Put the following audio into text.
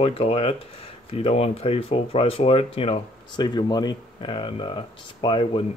it, go ahead. If you don't want to pay full price for it, you know, save your money and just buy it when